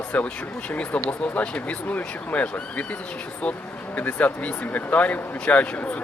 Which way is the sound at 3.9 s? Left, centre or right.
Left.